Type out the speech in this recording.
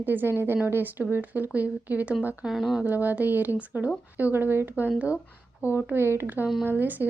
Design ಇದೆ ನೋಡಿ, ಎಷ್ಟು ಬ್ಯೂಟಿಫುಲ್. ಕಿವಿ ತುಂಬ ಕಾಣೋ ಅಗಲವಾದ ಇಯರಿಂಗ್ಸ್ಗಳು. ಇವುಗಳ ವೇಟ್ ಬಂದು 4 to 8 ಗ್ರಾಮಲ್ಲಿ ಸಿಗುತ್ತೆ.